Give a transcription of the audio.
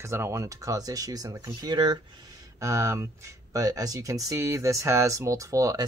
Because I don't want it to cause issues in the computer. But as you can see, this has multiple